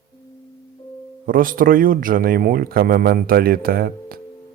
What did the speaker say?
Розтроюджений мульками менталітет.